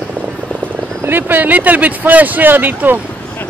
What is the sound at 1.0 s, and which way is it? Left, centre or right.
Speech, right.